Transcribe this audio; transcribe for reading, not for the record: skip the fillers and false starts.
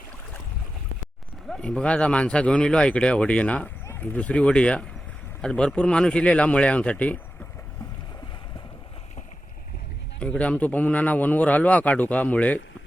हे बघा, आता माणसा घेऊन इलो आहे इकडे होडी ना. ही दुसरी होडी आहे. आज भरपूर माणूस इलेला मुळ्यांसाठी. इकडे आमचो पमुनाना वनवर हलवा काढू का मुळे.